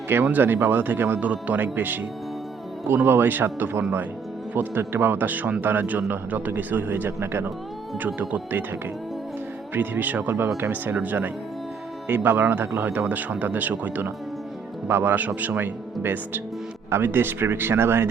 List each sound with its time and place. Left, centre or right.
0.3 s a man's voice: right
9.7 s a man's voice: right